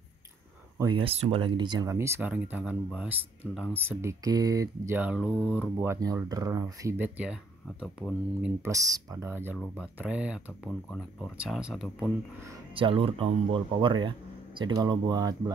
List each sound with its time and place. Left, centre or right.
0.7 s speech: centre
8.6 s speech: centre
12.4 s speech: right